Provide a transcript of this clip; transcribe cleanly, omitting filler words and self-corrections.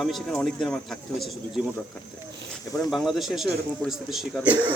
আমি সেখানে অনেকদিন আমার থাকতে হয়েছে শুধু জীবন রক্ষার্থে। এরপরে আমি বাংলাদেশে এসে এরকম পরিস্থিতির শিকার হতে।